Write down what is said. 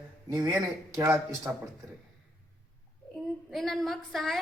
ನೀವೇನು ಕೇಳಕ್ಕೆ ಇಷ್ಟಪಡ್ತೀರಿ? ನನ್ನ ಮಗ ಸಹಾಯ.